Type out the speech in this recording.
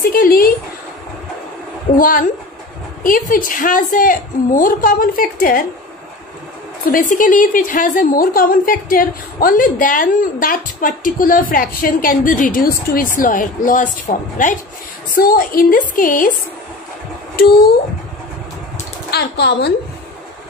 Basically, 1, if it has a more common factor, so basically if it has a more common factor, only then that particular fraction can be reduced to its lowest form, right? So in this case, 2 are common.